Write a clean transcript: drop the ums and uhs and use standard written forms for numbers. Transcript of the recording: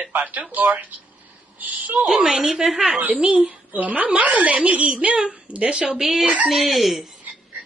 If I do, or sure. Them ain't even hot to me. Well, my mama let me eat them. That's your business.